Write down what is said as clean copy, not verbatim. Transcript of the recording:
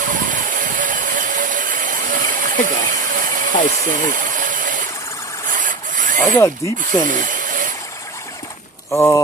I got high center. I got deep center. Oh.